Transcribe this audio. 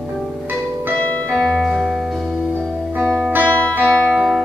(no speech)